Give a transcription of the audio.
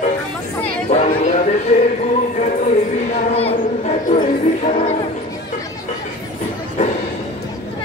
বাংলাদেশের বুক এতই বিশাল, এতই বিশাল।